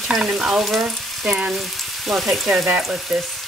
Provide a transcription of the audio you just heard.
Turn them over, then we'll take care of that with this.